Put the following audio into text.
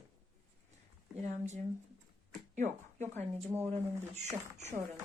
İremcim. Yok. Yok anneciğim, o oranın değil. Şu oranın.